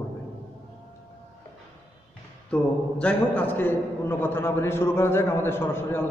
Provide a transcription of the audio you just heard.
তো যাই হোক, আজকে অন্য কথা না বলে শুরু করা যাক আমাদের সরাসরি।